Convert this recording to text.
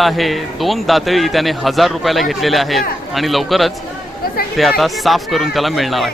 आहे. दोन दातळी त्याने 1000 रुपयाला घेतलेले आहेत आणि लवकरच ते आता साफ करून त्याला मिळणार आहे.